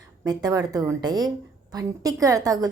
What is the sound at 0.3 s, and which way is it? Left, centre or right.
Speech, centre.